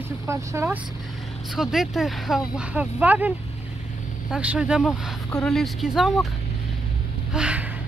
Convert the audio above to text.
Перший раз сходити в Вавель. Так що йдемо в Королівський замок.